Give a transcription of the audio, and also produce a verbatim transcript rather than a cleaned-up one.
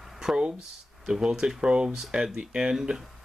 probes, the voltage probes at the end.